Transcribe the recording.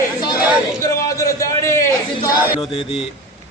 ఉగ్రవాదుల దాడి. 2వ తేదీ.